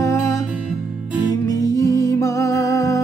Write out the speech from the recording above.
君。